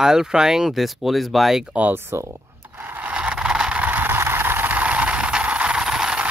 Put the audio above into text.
I'll trying this police bike also.